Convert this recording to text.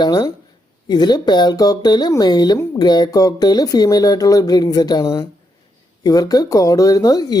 ആണ്. ഇതിൽ pearl cocktail മെയിലും ഗ്രേ കോക്ടെയിൽ ഫീമെയിലും ആയിട്ടുള്ള ബ്രീഡിംഗ് സെറ്റാണ്. ഇവർക്ക് കോഡ് വരുന്നത്.